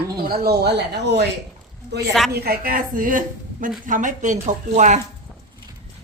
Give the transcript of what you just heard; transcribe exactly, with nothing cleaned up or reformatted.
ตัวละโลนั่นแหละนะโอยตัวใหญ่ไม่มีใครกล้าซื้อ มันทำให้เป็นเขากลัว